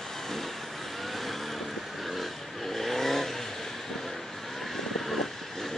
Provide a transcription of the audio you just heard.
(no speech)